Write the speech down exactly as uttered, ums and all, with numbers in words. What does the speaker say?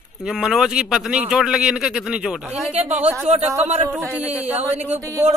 ये मनोज की पत्नी की चोट लगी, इनके कितनी चोट है? इनके बहुत चोट है, कमर टूटी है और इनके गोड़।